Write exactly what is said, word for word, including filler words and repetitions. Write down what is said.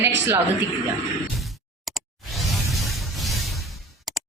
Next log ತಿಕ್ಕಿಗ.